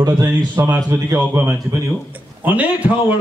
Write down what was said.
एउटा चाहिँ समाजको निकै अगुवा मान्छे पनि हो। अनेक ठाउँबाट।